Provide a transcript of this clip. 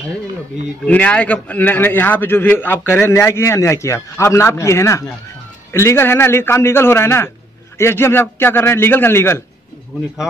अभी न्याय का यहाँ पे जो भी आप कर रहे हैं, न्याय किए हैं, अन्याय किया आप नाप किए हैं ना, लीगल है ना, काम लीगल हो रहा है ना? SDM साहब क्या कर रहे हैं, लीगल का लीगल?